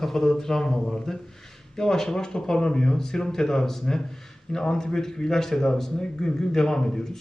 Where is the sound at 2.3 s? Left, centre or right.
Left.